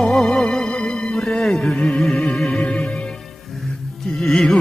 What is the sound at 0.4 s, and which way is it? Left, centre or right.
Music, centre.